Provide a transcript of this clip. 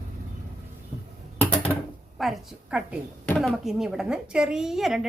വരച്ചു, കട്ട് ചെയ്തു. അപ്പോൾ നമുക്ക് ഇനി ഇവിടെ നിന്ന് ചെറിയ രണ്ട്